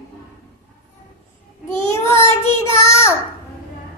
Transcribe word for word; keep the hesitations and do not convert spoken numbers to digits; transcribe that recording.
D O G dog.